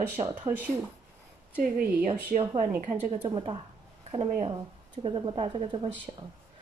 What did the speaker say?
小套袖，这个也要需要换。你看这个这么大，看到没有？这个这么大，这个这么小。